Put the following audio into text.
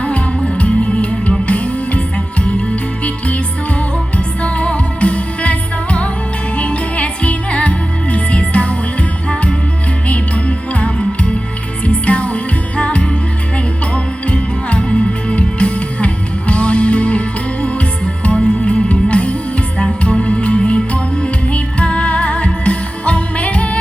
มื้อนี้รวมเป็นสักขีพิธีสูงส่ง ประสงค์ให้แม่ชีนางสิเศร้าหรือคำให้พ้นความทุกข์ สิเศร้าหรือคำให้พ้นความทุกข์ ให้พรลูกผู้สุคนอยู่ในสากลให้พ้นให้ผ่าน องค์แม่